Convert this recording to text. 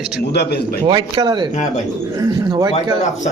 Budapest ভাই। White কালারের। হ্যাঁ ভাই। White colour.